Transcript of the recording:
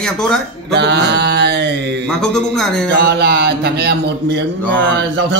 Anh em tốt đấy. Tốt bụng đấy. Mà không tốt bụng là thì cho là thằng em một miếng rau thơm.